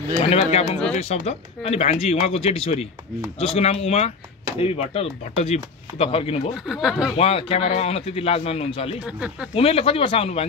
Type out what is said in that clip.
धन्यवाद ज्ञापनको चाहिँ शब्द। अनि भान्जी उहाँको जेठी छोरी जसको नाम उमा देवी भट्टजी उता फर्किनु भयो, उहाँ क्यामेरामा आउन त्यति लाज मान्नुहुन्छ अलि। उमेरले कति वर्ष आउनु भान्जी?